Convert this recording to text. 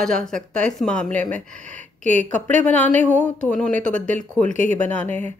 जा सकता है इस मामले में कि कपड़े बनाने हो तो उन्होंने तो बस दिल खोल के ही बनाने हैं।